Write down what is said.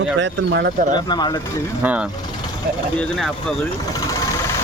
ಪ್ರಯತ್ನ ಮಾಡತ್ತಾರ. ಪ್ರಯತ್ನ ಮಾಡ್ಲತ್ತೀವಿ. ಬೇಗನೆ ಆಗ್ತದ.